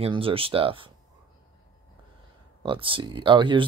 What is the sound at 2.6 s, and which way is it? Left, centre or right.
Speech, centre.